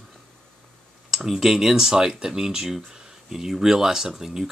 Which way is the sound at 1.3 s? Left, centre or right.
Centre.